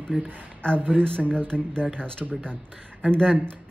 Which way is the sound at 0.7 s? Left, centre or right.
Right.